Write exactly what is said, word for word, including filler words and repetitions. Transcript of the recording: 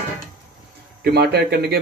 टमाटर ऐड करने के।